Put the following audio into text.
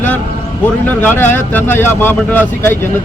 Four wheeler गाड्या आहेत, त्यांना या महामंडळाशी काही घेणं.